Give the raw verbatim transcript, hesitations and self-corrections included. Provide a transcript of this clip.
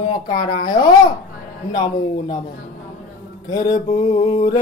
মকারায় নমো নমঃ। কর্পূর।